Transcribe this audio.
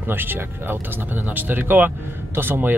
Jak auta z napędem na 4 koła. To są moje